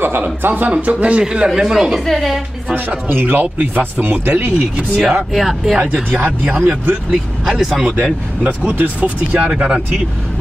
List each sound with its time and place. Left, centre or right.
0.4 s speech: right; by 1.5 s centre
1.5 s speech: centre
3.1 s speech: right
4.9 s speech: centre
7.1 s speech: centre
7.8 s speech: right